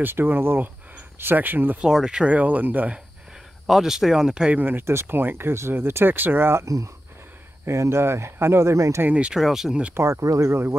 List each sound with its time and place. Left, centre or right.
0.0 s speech: right
1.9 s speech: centre
2.2 s speech: right
3.6 s speech: centre
4.8 s speech: right
7.6 s speech: right
9.3 s speech: centre
10.2 s speech: right
10.5 s speech: right